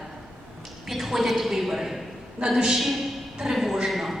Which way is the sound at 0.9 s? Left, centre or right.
Centre.